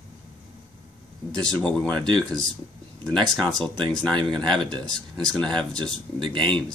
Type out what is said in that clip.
This is what we want to do, because the next console thing's not even going to have a disc. It's going to have just the games.